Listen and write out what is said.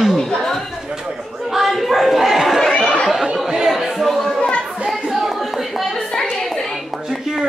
Unprepared. Start dancing. Shakira.